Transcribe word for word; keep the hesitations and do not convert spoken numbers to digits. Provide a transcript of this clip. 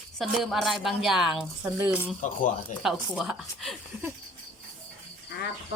สะลืมอะไรบางอย่างสะลืม ข้าวคั่วสิ ข้าวคั่ว ครับ.